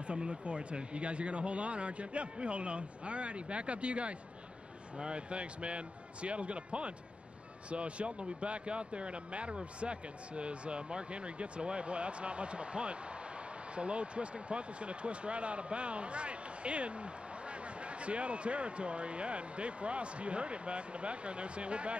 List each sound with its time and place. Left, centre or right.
0.0 s speech: right